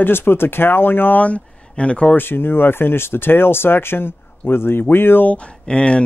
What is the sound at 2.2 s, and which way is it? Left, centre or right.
Speech, left.